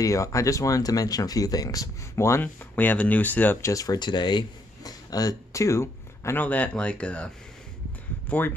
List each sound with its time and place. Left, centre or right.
0.0 s speech: left
2.4 s speech: left
3.6 s speech: left
6.3 s speech: centre
8.3 s speech: left